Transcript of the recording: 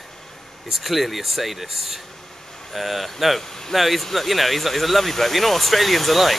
Is clearly a sadist. No, he's, you know, he's a lovely bloke. You know what Australians are like.